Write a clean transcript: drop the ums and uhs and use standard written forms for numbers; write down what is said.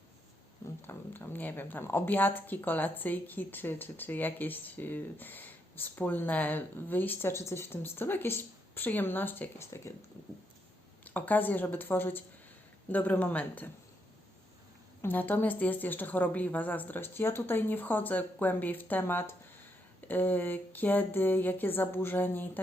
Tam nie wiem, tam obiadki, kolacyjki, czy jakieś wspólne wyjścia, czy coś w tym stylu, jakieś przyjemności, jakieś takie okazje, żeby tworzyć dobre momenty. Natomiast jest jeszcze chorobliwa zazdrość. Ja tutaj nie wchodzę głębiej w temat, kiedy, jakie zaburzenie i tak.